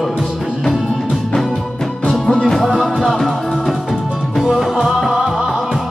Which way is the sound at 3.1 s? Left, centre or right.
Centre.